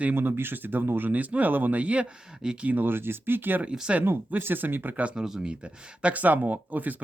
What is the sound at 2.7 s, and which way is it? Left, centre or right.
Speech, right.